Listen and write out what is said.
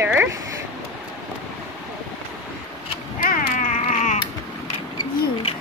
Surf. Ah, you.